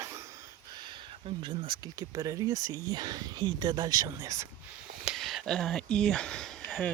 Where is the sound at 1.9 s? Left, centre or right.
Right.